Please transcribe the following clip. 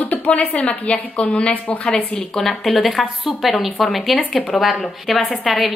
Tú te pones el maquillaje con una esponja de silicona, te lo deja súper uniforme, tienes que probarlo. Te vas a estar